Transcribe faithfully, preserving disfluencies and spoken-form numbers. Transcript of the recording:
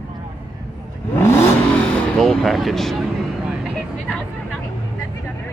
Got the gold package.